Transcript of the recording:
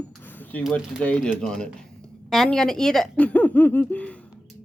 Let's see what the date is on it. And you gonna eat it.